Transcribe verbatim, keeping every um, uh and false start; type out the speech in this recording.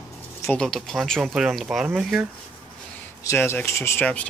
Fold up the poncho and put it on the bottom of here. So it has extra straps.